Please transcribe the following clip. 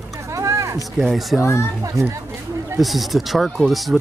This guy selling here. This is the charcoal. This is what